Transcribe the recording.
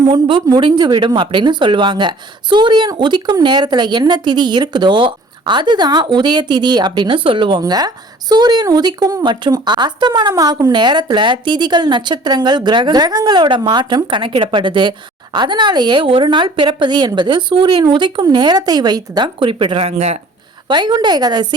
முன்பு முடிஞ்சுவிடும் அப்படின்னு சொல்லுவாங்க. சூரியன் உதிக்கும் நேரத்துல என்ன திதி இருக்குதோ அதுதான் உதய திதி அப்படின்னு சொல்லுவாங்க. சூரியன் உதிக்கும் மற்றும் அஸ்தமனமாகும் நேரத்துல திதிகள், நட்சத்திரங்கள், கிரகங்களோட மாற்றம் கணக்கிடப்படுது. அதனாலேயே ஒரு நாள் பிறப்பது என்பது சூரியன் உதிக்கும் நேரத்தை வைத்து தான் குறிப்பிடுறாங்க. வைகுண்ட ஏகாதசி.